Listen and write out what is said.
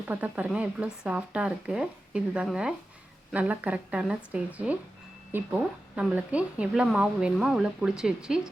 பார்த்தா பாருங்கள் எவ்வளோ சாஃப்டாக இருக்குது. இதுதாங்க நல்லா கரெக்டான ஸ்டேஜு. இப்போது நம்மளுக்கு எவ்வளோ மாவு வேணுமோ அவ்வளோ பிடிச்சி வச்சு.